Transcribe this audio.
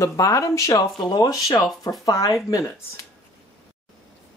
The bottom shelf, the lowest shelf, for 5 minutes.